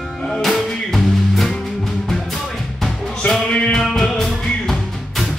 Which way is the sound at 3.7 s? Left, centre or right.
Centre.